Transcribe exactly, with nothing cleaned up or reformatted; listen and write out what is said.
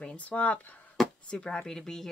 Swap. Super happy to be here.